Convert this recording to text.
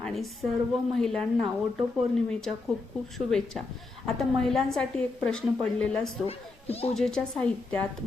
आणि सर्व महिलांना वटपौर्णिमेच्या खूप खूप शुभेच्छा. आता महिलांसाठी एक प्रश्न पडलेला असतो की पूजेच्या साहित्यात.